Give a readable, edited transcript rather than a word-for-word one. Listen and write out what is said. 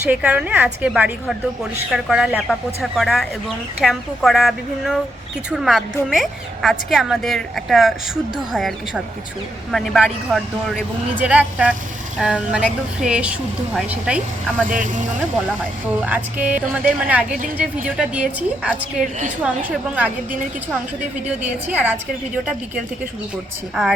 সেই কারণে আজকে বাড়ি ঘরদোর পরিষ্কার করা, ল্যাপা পোছা করা এবং শ্যাম্পু করা, বিভিন্ন কিছুর মাধ্যমে আজকে আমাদের একটা শুদ্ধ হয় আর কি সব কিছু, মানে বাড়ি ঘর দোর এবং নিজেরা একটা মানে একদম ফ্রেশ শুদ্ধ হয়, সেটাই আমাদের নিয়মে বলা হয়। তো আজকে তোমাদের মানে আগের দিন যে ভিডিওটা দিয়েছি, আজকের কিছু অংশ এবং আগের দিনের কিছু অংশ দিয়ে ভিডিও দিয়েছি, আর আজকের ভিডিওটা বিকেল থেকে শুরু করছি। আর